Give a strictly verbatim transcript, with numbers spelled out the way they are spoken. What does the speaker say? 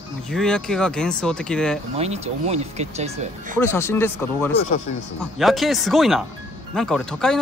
もう夕焼けが幻想的で毎日思いにふけっちゃいそうや。これ写真ですか、動画ですか？これ写真ですね。あ、夜景すごいな。なんか俺都会の